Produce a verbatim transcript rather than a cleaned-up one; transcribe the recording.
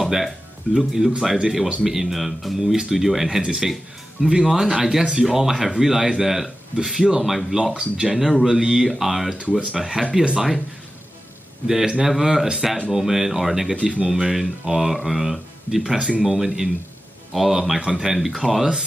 Of that look, it looks like as if it was made in a, a movie studio and hence it's fake. Moving on, I guess you all might have realized that the feel of my vlogs generally are towards a happier side. There's never a sad moment or a negative moment or a depressing moment in all of my content because